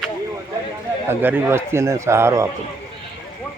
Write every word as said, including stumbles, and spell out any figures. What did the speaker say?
આ ગરીબ વસ્તીને સહારો આપો.